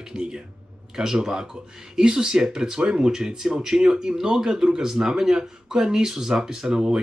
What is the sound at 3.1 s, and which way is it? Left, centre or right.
Speech, right.